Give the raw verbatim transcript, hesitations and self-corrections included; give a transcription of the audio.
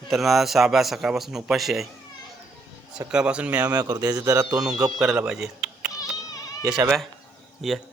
तर ना शाब्या सकाळपासून उपाशी आहे. सकाळपासून म्याव म्याव करतो. याचं जरा तोंड गप करायला पाहिजे. ये शाब्या, ये.